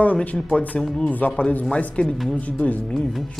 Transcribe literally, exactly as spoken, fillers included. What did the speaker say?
Provavelmente ele pode ser um dos aparelhos mais queridinhos de dois mil e vinte.